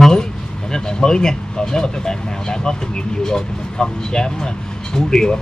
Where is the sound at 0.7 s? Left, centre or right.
Centre.